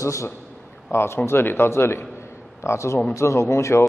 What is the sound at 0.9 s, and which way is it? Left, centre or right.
A man's voice, left.